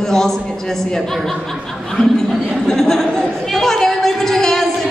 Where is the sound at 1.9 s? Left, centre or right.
Centre.